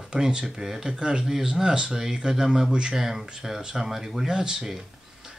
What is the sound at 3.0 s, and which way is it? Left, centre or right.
Speech, centre.